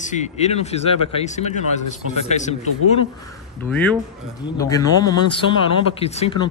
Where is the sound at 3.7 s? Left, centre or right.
Centre.